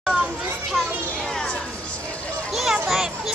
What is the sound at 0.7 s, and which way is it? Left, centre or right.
Children playing, centre.